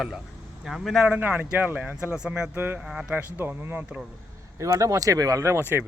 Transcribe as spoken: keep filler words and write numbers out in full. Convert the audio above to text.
അല്ല. ഞാൻ പിന്നെ ആരോടും കാണിക്കാറില്ല. ഞാൻ ചില സമയത്ത് അട്രാക്ഷൻ തോന്നുന്നു മാത്രമേ ഉള്ളൂ. ഇത് വളരെ മോശമായി പോയി, വളരെ മോശമായി പോയി.